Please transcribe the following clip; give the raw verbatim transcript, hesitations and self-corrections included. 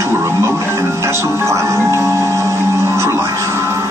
To a remote and desolate island for life.